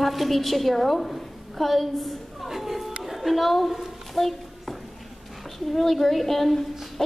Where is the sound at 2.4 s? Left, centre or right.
Centre.